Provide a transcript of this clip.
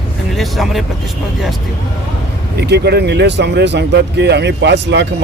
तर निलेश सांबरे प्रतिस्पर्धी असतील. एकीकडे निलेश सांबरे सांगतात की आम्ही 5 लाख.